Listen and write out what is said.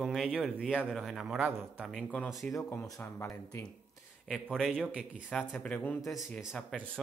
Con ello el Día de los Enamorados, también conocido como San Valentín. Es por ello que quizás te preguntes si esa persona